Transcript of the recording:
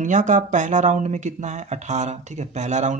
का पहला राउंड में कितना है 18, ठीक है, पहला राउंड।